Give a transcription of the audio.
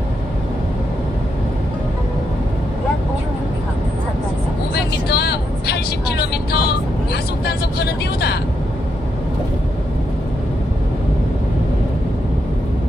약 500m 앞 80km 과속 단속하는 디오다.